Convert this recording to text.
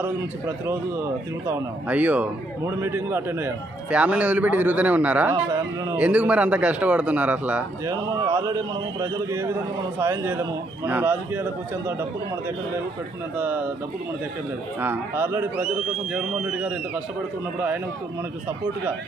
రోజు నుంచి ప్రతిరోజు తిరుగుతూ ఉన్నాము. అయ్యో. 3 మీటింగ్లు అటెండ్ అయ్యాను. ఫ్యామిలీని వదిలిపెట్టి తిరుగుతూనే ఉన్నారా? ఫ్యామిలీను. ఎందుకు మరి అంత కష్టపడుతున్నారు అసలు? జగన్మోహన్ ఆల్రెడీ మనము ప్రజలకు ఏ విధంగా మనం సాయం చేయలేము. మనం రాజకీయాలకు వచ్చేంత డబ్బులు మన దగ్గర లేవు, పెట్టుకునేంత డబ్బులు మన దగ్గర లేవు. ఆల్రెడీ ప్రజల కోసం జగన్మోహన్ రెడ్డి గారు ఇంత కష్టపడుతున్నప్పుడు ఆయన మనకు సపోర్ట్గా.